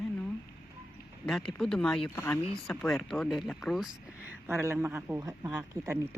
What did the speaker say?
Ano? Dati po dumayo pa kami sa Puerto de la Cruz para lang makakita nito.